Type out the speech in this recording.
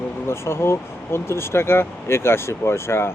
সহ 29 টাকা 81 পয়সা।